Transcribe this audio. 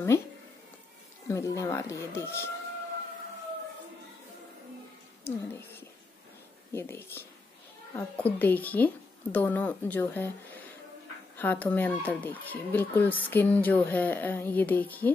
हमें मिलने वाली है। देखिए, ये देखिए, ये देखिए, आप खुद देखिए, दोनों जो है हाथों में अंतर देखिए, बिल्कुल स्किन जो है ये देखिए।